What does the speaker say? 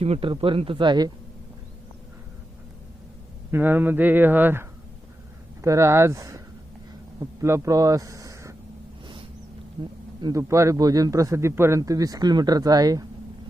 मीटरपर्यंतच आहे. नर्मदे हर. तर आज आपला प्रवास दुपारी भोजन प्रसादीपर्यंत 20 किलोमीटरचा आहे.